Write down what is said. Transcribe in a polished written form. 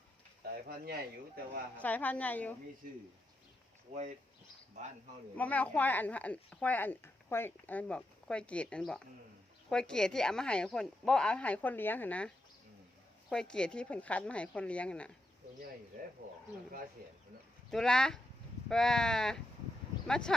สายพันธุ์ใหญ่อยู่ แต่ว่า สายพันธุ์ใหญ่อยู่ มีชื่อ ควายบ้านเฮานี่ บ่แม่นควายอันบอก ควายเกรดอันบอก ควายเกรดที่เอามาให้คน บ่ เอาให้คนเลี้ยงหั่นนะ ควายเกรดที่เพิ่นคัดมาให้คนเลี้ยงหั่นน่ะ ตัวใหญ่อยู่แล้วพ่อ ราคาแสนพุ้นเนาะ ตุลา ว่ามา